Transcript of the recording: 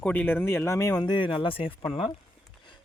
கொடியிலேருந்து எல்லாமே வந்து நல்லா சேஃப் பண்ணலாம்.